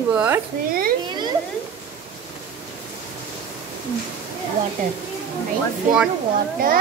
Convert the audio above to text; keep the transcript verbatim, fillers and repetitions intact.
Word. Fill water. I fill water.